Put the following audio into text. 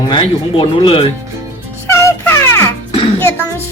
นะอยู่ข้างบนนู้นเลย ใช่ค่ะ อยู่ตรง